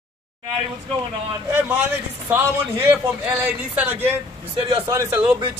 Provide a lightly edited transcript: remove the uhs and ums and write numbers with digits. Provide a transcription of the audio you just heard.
Maddie, what's going on? Hey, Marley, this is Solomon here from LA Nissan again. You said your son is a little bit